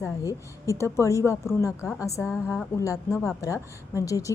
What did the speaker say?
आहे. इथं पळी वापरू नका, असा हा उलातनं वापरा, म्हणजे जी.